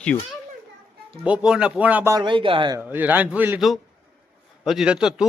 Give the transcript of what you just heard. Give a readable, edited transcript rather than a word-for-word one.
થયું? બપોરના 11:45 વાગ્યા હે, હજી રાંધવી લીધું હજી તો તું.